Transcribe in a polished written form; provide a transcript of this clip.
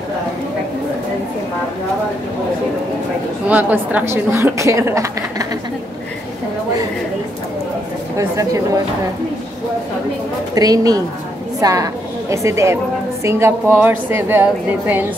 Mga construction worker. Construction worker. Training sa SCDF, Singapore Civil Defense.